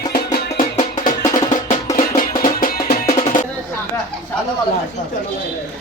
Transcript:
(no speech)